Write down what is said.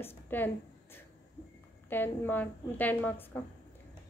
10 marks का।